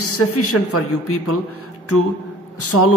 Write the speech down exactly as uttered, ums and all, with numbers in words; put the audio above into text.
Sufficient for you people to solve.